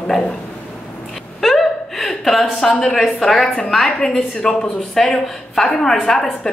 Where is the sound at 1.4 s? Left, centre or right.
Centre.